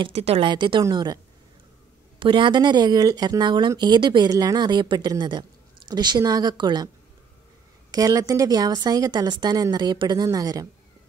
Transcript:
1990. പുരാതന രേഖകളിൽ എറണാകുളം ഏതു പേരിലാണ് അറിയപ്പെട്ടിരുന്നത്? ഋഷിനാഗക്കുളം. കേരളത്തിന്റെ വ്യാവസായിക തലസ്ഥാനം എന്നറിയപ്പെടുന്ന നഗരം?